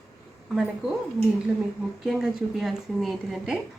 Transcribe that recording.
మనకు దీంట్లో మీకు ముఖ్యంగా చూపించాల్సింది ఏంటిదంటే.